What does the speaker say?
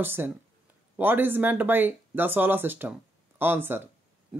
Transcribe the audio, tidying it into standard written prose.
Question: What is meant by the solar system? Answer: